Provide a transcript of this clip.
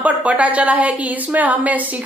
पर पता चला है कि इसमें हमें